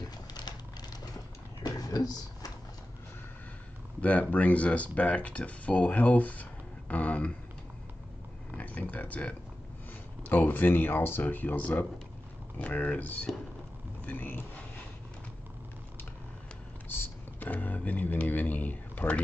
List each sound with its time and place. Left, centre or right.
1.8 s a sound: left
4.0 s speech: left
8.5 s speech: left
16.9 s speech: left